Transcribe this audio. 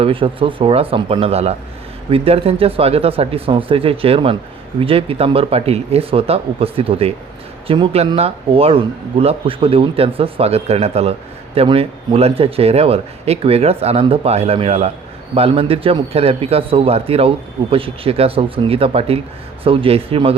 प्रवेशोत्सव सोहळा संपन्न झाला. विद्यार्थ्यांच्या स्वागतासाठी संस्थेचे चेअरमन विजय पितांबर पाटील हे स्वतः उपस्थित होते. चिमुकल्यांना ओवाळून गुलाब पुष्प देऊन त्यांचं स्वागत करण्यात आलं. त्यामुळे मुलांच्या चेहऱ्यावर एक वेगळाच आनंद पाहायला मिळाला. बालमंदिरच्या मुख्याध्यापिका सौ भारती राऊत, उपशिक्षिका सौ संगीता पाटील, सौ जयश्री मगर.